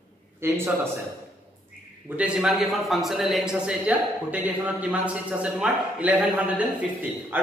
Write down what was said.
এইমছত আছে। গোটেই যিমানকেইখন functional AIIMS আছে এতিয়া, গোটেইকেইখনত কিমান চিটছ আছে তোমাৰ? 1150। আৰু।